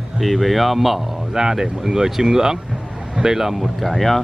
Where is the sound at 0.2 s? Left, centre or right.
Centre.